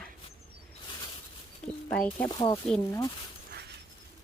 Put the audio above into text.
เก็บไปแค่พอกินเนาะ